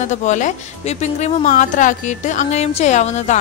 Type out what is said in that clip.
പോലെ whipping cream മാത്രമാക്കിയിട്ട് അങ്ങനെയും ചെയ്യാവുന്നതാണ്.